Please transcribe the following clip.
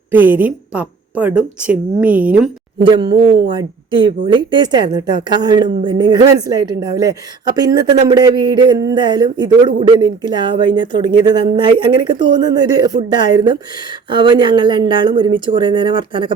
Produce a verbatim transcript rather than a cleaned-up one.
പേരിയും പപ്പടും ചെമ്മീനും. എന്റെ അമ്മോ, അടിപൊളി ടേസ്റ്റ് ആയിരുന്നു കേട്ടോ. കാണുമ്പോൾ നിങ്ങൾക്ക് മനസ്സിലായിട്ടുണ്ടാവും അല്ലേ? അപ്പോൾ ഇന്നത്തെ നമ്മുടെ വീഡിയോ എന്തായാലും ഇതോടുകൂടി തന്നെ എനിക്ക് ലാഭമായി, ഞാൻ തുടങ്ങിയത് നന്നായി അങ്ങനെയൊക്കെ തോന്നുന്നൊരു ഫുഡായിരുന്നു. അപ്പോൾ ഞങ്ങൾ രണ്ടാളും ഒരുമിച്ച് കുറേ നേരം വർത്താനൊക്കെ.